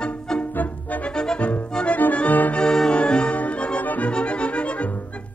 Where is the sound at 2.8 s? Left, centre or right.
Left.